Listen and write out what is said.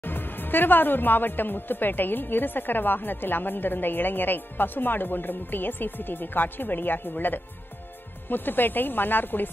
திருவாரூர் மாவட்டம் முத்துப்பேட்டையில் இருசக்கர வாகனத்தில் அமர்ந்திருந்த இளைஞரை பசுமாடு ஒன்று முட்டிய சிசிடிவி காட்சி வெளியாகியுள்ளது. முத்துப்பேட்டை மன்னார்குடி.